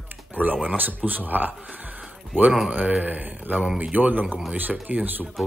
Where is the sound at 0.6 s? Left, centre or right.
Right.